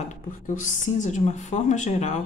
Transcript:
Porque o cinza, de uma forma geral,